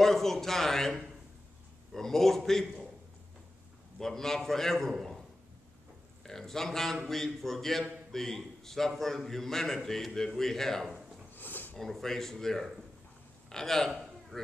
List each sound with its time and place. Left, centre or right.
0.0 s a man's voice: centre
2.0 s a man's voice: centre
4.0 s a man's voice: centre
6.2 s a man's voice: centre
11.3 s a sound: left
11.7 s a man's voice: centre
13.5 s a sound: centre